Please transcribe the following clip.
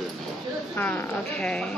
啊，OK。